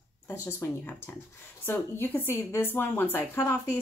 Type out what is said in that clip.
That's just when you have 10. So you can see this one, once I cut off these